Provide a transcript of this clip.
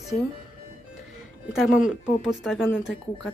I tak mam podstawione te kółka.